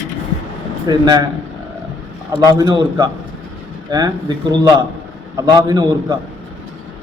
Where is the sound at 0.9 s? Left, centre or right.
Centre.